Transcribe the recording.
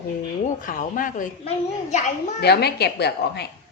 โหขาวมากเลย มันใหญ่มาก เดี๋ยวแม่แกะเปลือกออกให้